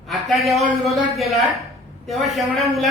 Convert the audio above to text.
आता जेव्हा विरोधात गेला तेव्हा शेवडा मुला.